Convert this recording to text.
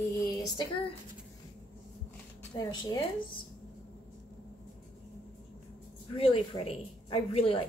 The sticker, there she is. Really pretty. I really like